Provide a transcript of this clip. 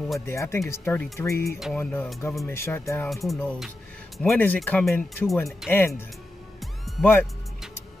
What day? I think it's 33 on the government shutdown. Who knows? When is it coming to an end? But